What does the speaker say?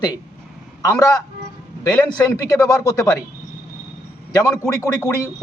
আমরা balance NPK ব্যবহার করতে পারি, যেমন 20-20-20,